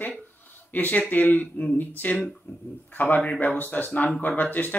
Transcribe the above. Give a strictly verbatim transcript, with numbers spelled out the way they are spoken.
এসে তেল নিচ্ছেন, খাবারের ব্যবস্থা, স্নান করবার চেষ্টা।